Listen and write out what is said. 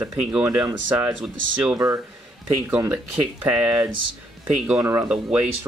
The pink going down the sides with the silver, pink on the kick pads, pink going around the waist.